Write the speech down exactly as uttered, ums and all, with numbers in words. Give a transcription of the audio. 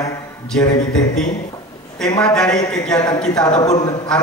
Jeremy Teti. Tema dari kegiatan kita ataupun.